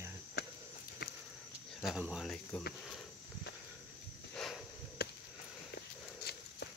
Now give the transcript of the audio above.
Assalamualaikum.